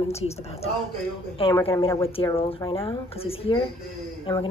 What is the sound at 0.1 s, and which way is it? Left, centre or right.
A woman's voice, centre.